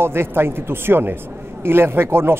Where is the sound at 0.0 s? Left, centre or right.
Right.